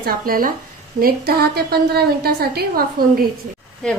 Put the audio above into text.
आपल्याला एक 10 ते 15 मिनिटासाठी वाफवून घ्यायचे. हे.